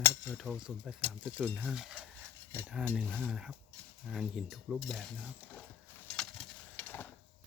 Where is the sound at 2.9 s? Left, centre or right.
Centre.